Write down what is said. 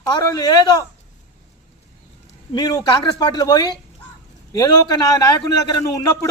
ఆ రోజు ఏదో మీరు కాంగ్రెస్ పార్టీలో పోయి ఏదో ఒక నాయకుని దగ్గర నువ్వు ఉన్నప్పుడు.